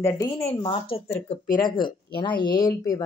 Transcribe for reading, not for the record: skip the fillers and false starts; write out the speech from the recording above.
இந்த D9 மாற்றத்திற்கு பிறகு, ஏன்னா ஏஎல்பி.